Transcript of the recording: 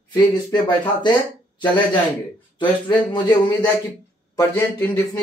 फिर इस पे बैठाते चले जाएंगे। तो स्टूडेंट मुझे उम्मीद है कि प्रेजेंट इंडेफिनिट।